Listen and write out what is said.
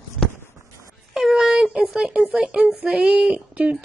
Hey everyone, Inslee, Inslee, Inslee. Do.